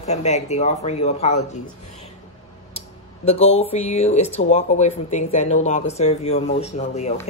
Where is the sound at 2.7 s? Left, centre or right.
Left.